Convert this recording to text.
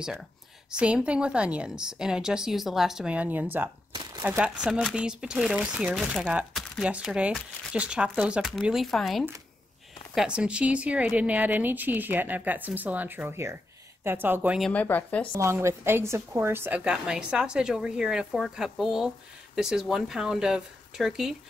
Same thing with onions, and I just used the last of my onions up. I've got some of these potatoes here, which I got yesterday. Just chop those up really fine. I've got some cheese here. I didn't add any cheese yet, and I've got some cilantro here. That's all going in my breakfast, along with eggs, of course. I've got my sausage over here in a 4-cup bowl. This is 1 pound of turkey.